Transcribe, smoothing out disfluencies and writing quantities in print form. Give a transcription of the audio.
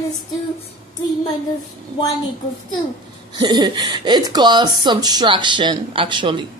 Minus 2, 3 minus 1 equals 2. It's called subtraction, actually.